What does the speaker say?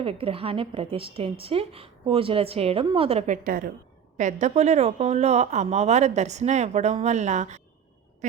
విగ్రహాన్ని ప్రతిష్ఠించి పూజలు చేయడం మొదలుపెట్టారు. పెద్ద పులి రూపంలో అమ్మవారి దర్శనం ఇవ్వడం వలన.